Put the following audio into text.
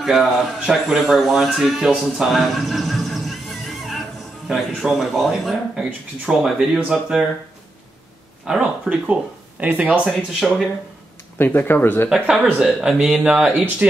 Check whatever I want to, kill some time. Can I control my volume there? I can control my videos up there. I don't know, pretty cool. Anything else I need to show here? I think that covers it. That covers it. I mean, HD.